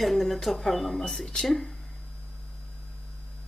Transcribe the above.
Kendini toparlaması için.